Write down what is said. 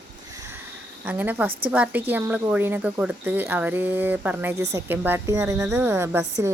അങ്ങനെ ഫസ്റ്റ് പാർട്ടിക്ക് നമ്മൾ കോഴീനൊക്കെ കൊടുത്ത് അവർ പറഞ്ഞേച്ച് സെക്കൻഡ് പാർട്ടി എന്ന് പറയുന്നത് ബസ്സിൽ.